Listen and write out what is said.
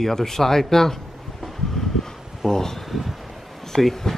The other side now. We'll see.